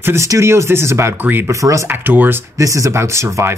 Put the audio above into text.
For the studios, this is about greed, but for us actors, this is about survival.